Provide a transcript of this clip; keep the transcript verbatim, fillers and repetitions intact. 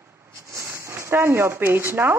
Turn your page now.